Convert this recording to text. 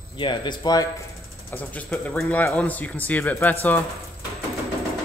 Yeah, this bike, as I've just put the ring light on so you can see a bit better.